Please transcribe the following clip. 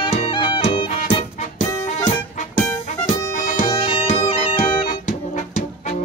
(no speech)